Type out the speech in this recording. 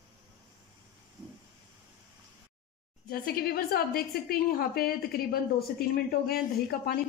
जैसे कि व्यूअर्स आप देख सकते हैं यहाँ पे तकरीबन 2 से 3 मिनट हो गए हैं, दही का पानी।